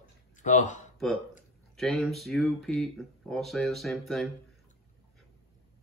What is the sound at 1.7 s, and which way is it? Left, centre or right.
Speech, centre.